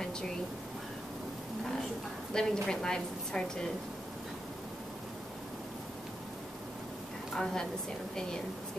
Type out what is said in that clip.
Country, living different lives, it's hard to all have the same opinion.